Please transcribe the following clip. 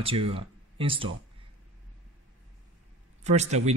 To install. First, we